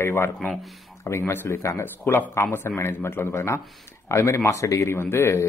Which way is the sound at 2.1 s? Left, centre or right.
Left.